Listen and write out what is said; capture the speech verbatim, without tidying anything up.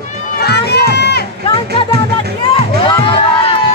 कान का ध्यान रखिए।